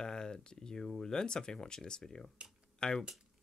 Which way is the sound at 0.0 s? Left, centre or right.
Centre.